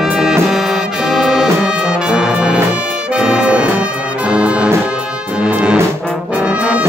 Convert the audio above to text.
(no speech)